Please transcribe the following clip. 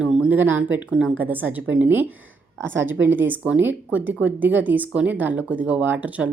ముందుగా నానపెట్టుకున్నాం కదా సజ్జపిండిని, ఆ సజ్జపిండి తీసుకొని కొద్ది కొద్దిగా తీసుకొని దానిలో కొద్దిగా వాటర్.